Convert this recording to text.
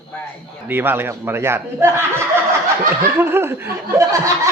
ดีมากเลยครับมารยาท